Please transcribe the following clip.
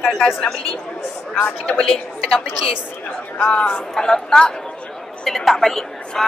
Kalau nak beli, kita boleh tekan purchase. Kalau tak, kita letak balik.